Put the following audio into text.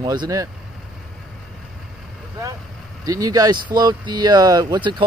Wasn't it? What's that? Didn't you guys float the, what's it called?